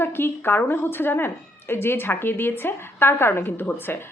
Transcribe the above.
কি কারণে হচ্ছে জানেন? যে ঝাঁকিয়ে দিয়েছে তার কারণে কিন্তু হচ্ছে।